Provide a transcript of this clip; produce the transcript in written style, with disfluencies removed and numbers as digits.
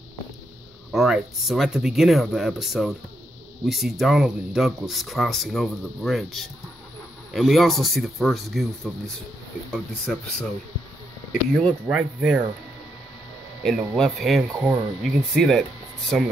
Alright, so at the beginning of the episode, we see Donald and Douglas crossing over the bridge. And we also see the first goof of this episode. If you look right there in the left-hand corner, you can see that some of